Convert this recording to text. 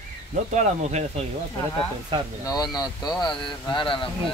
No todas las mujeres son iguales, pero hay que pensar, ¿verdad? No, no todas, es rara la mujer.